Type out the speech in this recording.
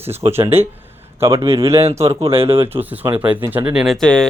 తీసుకోవచ్చండి. కాబట్టి మీరు వీలైనంత వరకు లైవ్లో వెళ్ళి చూసి తీసుకోవడానికి ప్రయత్నించండి. నేనైతే